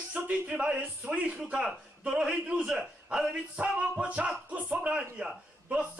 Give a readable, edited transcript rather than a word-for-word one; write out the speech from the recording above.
Що ти тримаєш в своїх руках, дорогий друже, але від самого початку собрання до